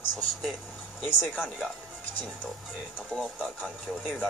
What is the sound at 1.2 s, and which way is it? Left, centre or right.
Speech, centre.